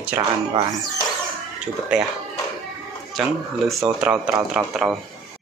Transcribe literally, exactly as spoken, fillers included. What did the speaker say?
ច្រើនបាទជួបប្រទះអញ្ចឹងលើសូត្រល់ត្រល់ត្រល់ត្រល់។